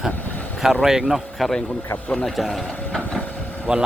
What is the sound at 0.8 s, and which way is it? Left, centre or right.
Speech, centre.